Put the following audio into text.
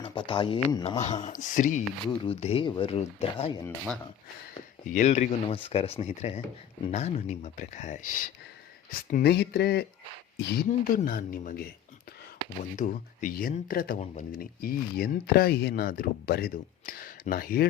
ಗಣಪತಾಯೇ ನಮಃ. ಶ್ರೀ ಗುರುದೇವರುದ್ರಾಯ ನಮಃ. ಎಲ್ರಿಗೂ ನಮಸ್ಕಾರ ಸ್ನೇಹಿತರೆ, ನಾನು ನಿಮ್ಮ ಪ್ರಕಾಶ್. ಸ್ನೇಹಿತರೆ, ಇಂದು ನಾನು ನಿಮಗೆ ಒಂದು ಯಂತ್ರ ತಗೊಂಡು ಬಂದಿದ್ದೀನಿ. ಈ ಯಂತ್ರ ಏನಾದರೂ ಬರೆದು ನಾ ಹೇಳೋ.